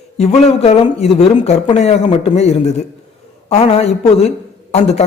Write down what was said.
இவ்வளவு காலம் இது வெறும் கற்பனையாக மட்டுமே இருந்தது. ஆனால் இப்போது அந்த